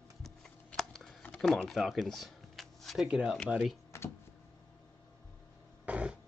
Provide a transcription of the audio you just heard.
Come on, Falcons. Pick it up, buddy.